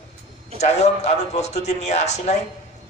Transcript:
যাই হোক, আমি প্রস্তুতি নিয়ে আসি নাই।